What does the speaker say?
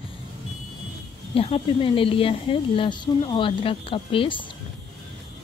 यहाँ पे मैंने लिया है लहसुन और अदरक का पेस्ट।